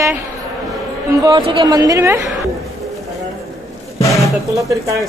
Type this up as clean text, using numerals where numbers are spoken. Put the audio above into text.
हम पहुँच चुके हैं मंदिर में।